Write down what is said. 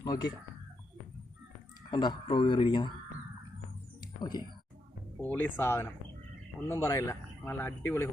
നോക്കി, കണ്ടാ frog കയറിയിരിക്കുന്നത്. Okay, പൊളി സാധനം, ഒന്നും പറയില്ല, നല്ല അടിപൊളി.